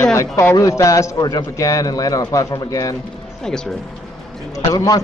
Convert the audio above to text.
Like fall really fast or jump again and land on a platform again. I guess we're. As a Marth.